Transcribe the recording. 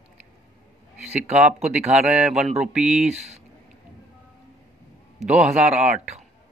सिक्का आपको दिखा रहे हैं 1 रुपीस 2008।